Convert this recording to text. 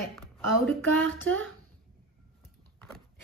Oude kaarten.